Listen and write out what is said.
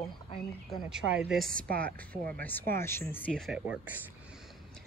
I'm gonna try this spot for my squash and see if it works.